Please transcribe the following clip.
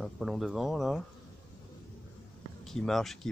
Un frelon devant là, qui marche, qui